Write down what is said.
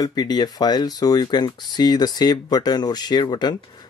PDF file. So you can see the save button or share button.